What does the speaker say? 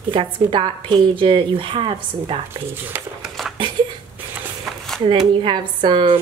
You got some dot pages. You have some dot pages. And then you have some